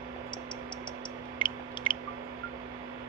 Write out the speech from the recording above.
(no speech)